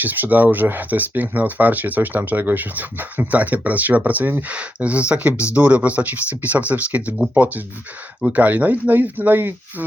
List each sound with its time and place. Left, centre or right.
0.0 s speech: right